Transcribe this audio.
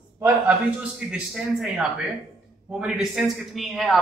पर अभी जो उसकी डिस्टेंस है यहाँ पे, वो मेरी डिस्टेंस कितनी है?